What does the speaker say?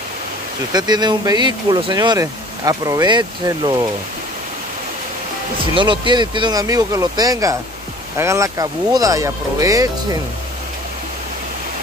Si usted tiene un vehículo, señores, aprovéchelo. Y si no lo tiene, tiene un amigo que lo tenga, hagan la cabuda y aprovechen.